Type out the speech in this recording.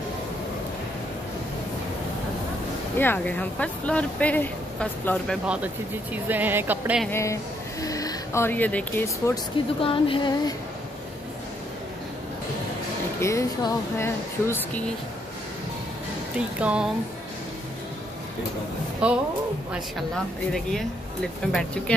ये आ गए हम फर्स्ट फ्लोर पे। फर्स्ट फ्लोर पे बहुत अच्छी अच्छी चीज़ें हैं, कपड़े हैं। और ये देखिए स्पोर्ट्स की दुकान है, ये शॉप है शूज़ की, टीकॉम। ओ माशाल्लाह, ये देखिए लिफ्ट में बैठ चुके हैं।